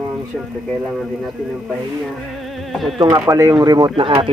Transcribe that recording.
Siyempre, kailangan din natin ng pahinga. So, ito nga pala yung remote ng aking